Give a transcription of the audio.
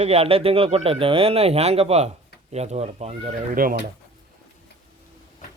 2 ತಿಂಗಳು ಕೊಟ್ಟಿದ್ದೇವೆ ಏನು ಹ್ಯಾಂಗಪ್ಪ? ಎತ್ಕೋರಪ್ಪ, ಒಂದು ಜರ ವಿಡಿಯೋ ಮಾಡು.